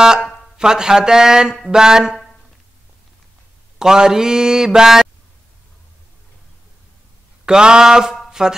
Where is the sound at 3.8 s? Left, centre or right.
Centre.